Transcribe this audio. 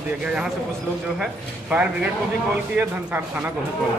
दिया गया। यहाँ से कुछ लोग जो है फायर ब्रिगेड को भी कॉल किए, धनसार थाना को भी कॉल।